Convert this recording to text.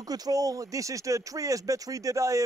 Control, this is the 3S battery that I